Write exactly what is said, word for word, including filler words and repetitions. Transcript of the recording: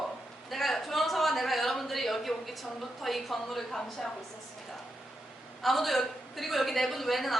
내가 조형사와 내가 여러분들이 여기 오기 전부터 이 건물을 감시하고 있었습니다. 아무도 여기, 그리고 여기 네 분 외에는.